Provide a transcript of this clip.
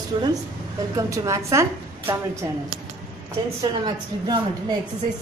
Students, welcome to Maths and Tamil channel. 10th standard Maths trigonometry exercise.